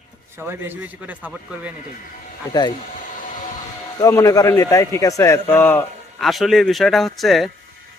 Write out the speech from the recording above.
সবাই বেশি বেশি করে সাপোর্ট করবেন, এটাই। এটাই তো মনে করেন, এটাই ঠিক আছে। তো আসলে বিষয়টা হচ্ছে।